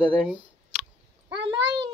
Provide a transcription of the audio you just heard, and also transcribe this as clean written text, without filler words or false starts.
दे।